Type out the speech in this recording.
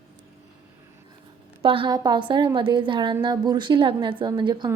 पहा, पावसाळ्यामध्ये झाडांना बुरशी लागण्याचं म्हणजे.